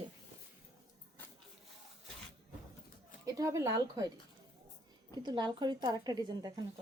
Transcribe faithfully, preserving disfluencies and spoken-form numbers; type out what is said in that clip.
এটা হবে লাল খয়েরি, কিন্তু লাল খয়েরি তো আরেকটা ডিজাইন দেখানো।